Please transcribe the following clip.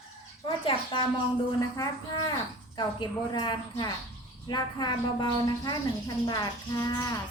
ก็จับตามองดูนะคะภาพเก่าเก็บโบราณค่ะ ราคาเบาๆนะคะ 1,000 บาทค่ะ